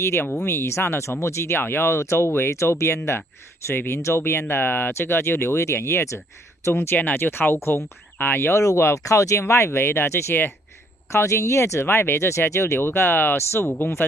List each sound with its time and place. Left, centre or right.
0.0 s speech: left
8.9 s speech: left
9.4 s speech: left
11.1 s speech: left
13.4 s speech: left
13.7 s speech: left